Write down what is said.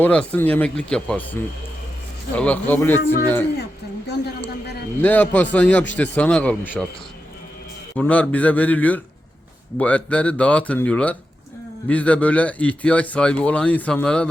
Orasın yemeklik yaparsın. Allah kabul etsin ya. Lahmacun yaptırım. Gönderenden beraber. Ne yaparsan yap işte, sana kalmış artık. Bunlar bize veriliyor. Bu etleri dağıtın diyorlar. Biz de böyle ihtiyaç sahibi olan insanlara.